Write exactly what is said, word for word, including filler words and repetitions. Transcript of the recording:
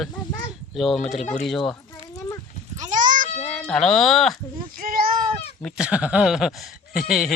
જો મિત્ર, પૂરી જો. હાલો મિત્ર.